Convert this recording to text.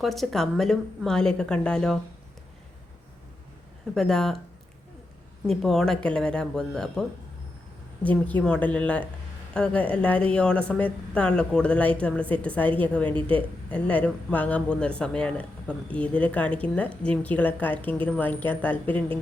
കുറച്ച് കമ്മലും മാലയൊക്കെ കണ്ടാലോ? അപ്പോൾ ഇതാ ഇനിയിപ്പോൾ ഓണമൊക്കെയല്ലേ വരാൻ പോകുന്നത്. അപ്പം ജിമിക്കി മോഡലുള്ള അതൊക്കെ എല്ലാവരും ഈ ഓണ സമയത്താണല്ലോ കൂടുതലായിട്ട് നമ്മൾ സെറ്റ് സാരിക്കൊക്കെ വേണ്ടിയിട്ട് എല്ലാവരും വാങ്ങാൻ പോകുന്നൊരു സമയമാണ്. അപ്പം ഇതിൽ കാണിക്കുന്ന ജിമിക്കികളൊക്കെ ആർക്കെങ്കിലും വാങ്ങിക്കാൻ താല്പര്യമുണ്ടെങ്കിൽ.